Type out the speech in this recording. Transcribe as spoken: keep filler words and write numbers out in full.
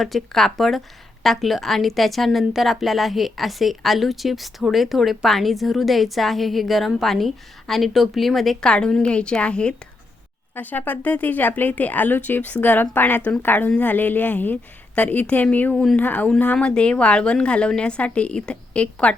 कापड टाकलं आणि त्याच्यानंतर आपल्याला हे असे आलू चिप्स थोडे थोडे पाणी झरू द्यायचं आहे, हे गरम पाणी, आणि टोपलीमध्ये काढून घ्यायचे आहेत. अशा पद्धतीचे आपले इथे आलू चिप्स गरम पाण्यातून काढून झालेले आहेत. तर इथे मी उन्हा उन्हामध्ये वाळवण घालवण्यासाठी इथे एक कॉट.